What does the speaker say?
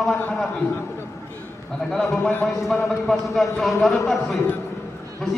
Muhammad Hanafi. Manakala pemain-pemain simpanan bagi pasukan Johor Darul Takzim.